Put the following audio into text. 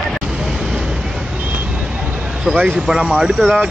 so guys, இப்போ நம்ம அடுத்ததாக